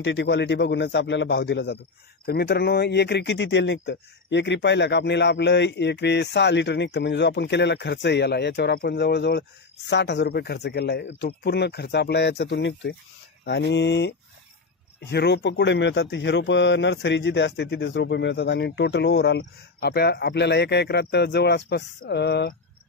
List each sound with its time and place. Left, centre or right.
0.0 s speech: left